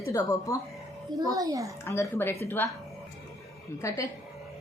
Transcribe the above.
எடுத்துட்டு வா பார்ப்போம். இல்லையா? அங்கே இருக்கு பாரு, எடுத்துட்டு வா. காட்டு.